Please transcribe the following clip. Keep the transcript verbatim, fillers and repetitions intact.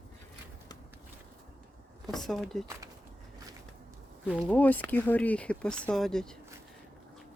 Посадять. Волоські горіхи посадять.